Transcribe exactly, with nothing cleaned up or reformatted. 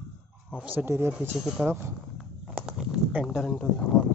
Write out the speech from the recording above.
Offset area पीछे की तरफ। Enter into the hall.